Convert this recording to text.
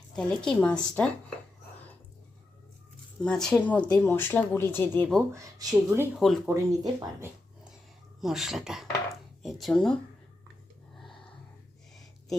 তাহলে কি মাছের মধ্যে মশলাগুলি যে দেব সেগুলি হোল করে নিতে পারবে মশলাটা। এর জন্য।